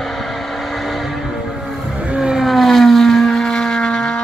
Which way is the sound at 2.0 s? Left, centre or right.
Centre.